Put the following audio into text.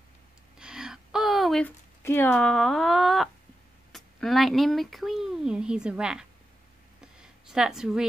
Oh, we've got Lightning McQueen. He's a rare. So that's really